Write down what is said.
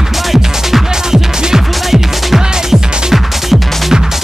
Blokes, getting out to the beautiful ladies in the place.